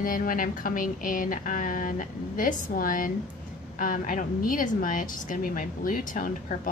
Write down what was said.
And then when I'm coming in on this one, I don't need as much. It's going to be my blue toned purple.